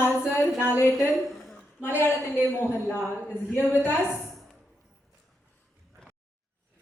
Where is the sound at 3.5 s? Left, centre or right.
Left.